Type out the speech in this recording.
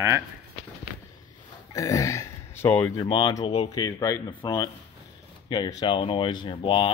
That. So your module located right in the front. You got your solenoids and your block.